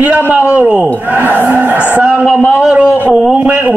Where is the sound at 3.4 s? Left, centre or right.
Right.